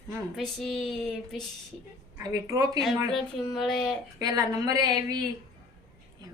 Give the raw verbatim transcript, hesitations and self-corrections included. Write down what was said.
હમ. પછી પછી આવી ટ્રોફી મળે. ટ્રોફી મળે. પેલા નંબરે આવી.